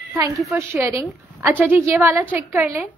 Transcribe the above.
Thank you for sharing. अच्छा जी, ये वाला चेक कर लें।